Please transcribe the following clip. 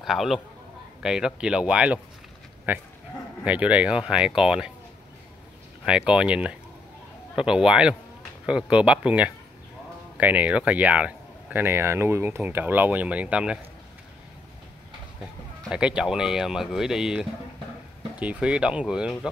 Khảo luôn. Cây rất chi là quái luôn. Đây, ngay chỗ đây có hai cò này. Hai cò nhìn này. Rất là quái luôn, rất là cơ bắp luôn nha. Cây này rất là già rồi. Cây này nuôi cũng thuần chậu lâu rồi, nhà mình yên tâm đấy. Tại cái chậu này mà gửi đi chi phí đóng gửi rất.